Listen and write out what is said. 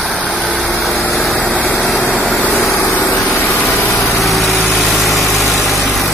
(no speech)